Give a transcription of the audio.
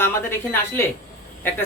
আমাদের এখানে আসলে একটা।